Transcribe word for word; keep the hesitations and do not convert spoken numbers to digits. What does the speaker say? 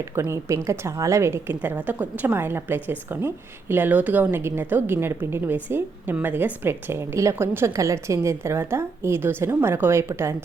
పెట్టుకొని పెంక చాలా వేడెక్కిన తర్వాత కొంచెం ఆయిల్ అప్లై చేసుకొని ఇలా లోతుగా ఉన్న గిన్నెతో గిన్నెడు పిండిని వేసి నెమ్మదిగా స్ప్రెడ్ చేయండి. ఇలా కొంచెం కలర్ చేంజ్ అయిన తర్వాత ఈ దోశను మరొక వైపు టర్న్.